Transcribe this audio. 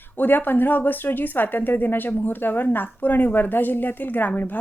उद्या 15 ऑगस्ट रोजी स्वातंत्र्य दिनाच्या मुहूर्तावर नागपूर आणि वर्धा जिल्ह्यातील ग्रामीण भागात.